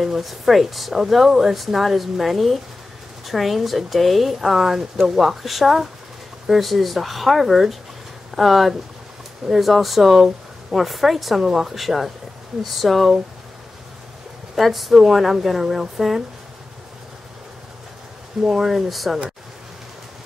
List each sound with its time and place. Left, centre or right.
0.0 s speech: centre
14.5 s speech: centre
15.6 s speech: centre
18.5 s speech: centre